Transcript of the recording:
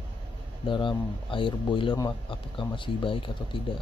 dalam air boiler apakah masih baik atau tidak.